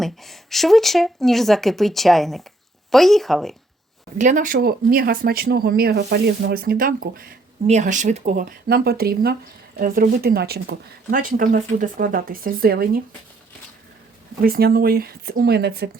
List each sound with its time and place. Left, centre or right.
0.0 s speech: centre
4.2 s speech: right
14.4 s speech: right